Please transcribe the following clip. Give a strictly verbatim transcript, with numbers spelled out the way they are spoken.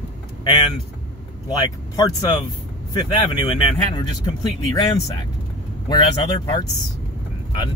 And, like, parts of Fifth Avenue in Manhattan were just completely ransacked, whereas other parts,